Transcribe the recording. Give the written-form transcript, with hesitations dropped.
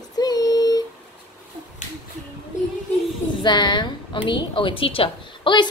Three. Giang, or me? Okay, teacher. Okay.